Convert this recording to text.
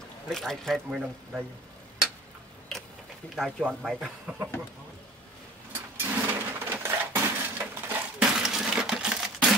លិច iPad មួយនឹងដីពីដៃជាន់បែក។